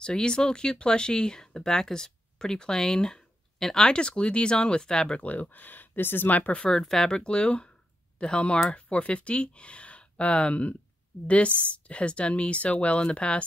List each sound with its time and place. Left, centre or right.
0.0 s speech: centre
5.2 s speech: left
6.5 s speech: left
6.8 s speech: centre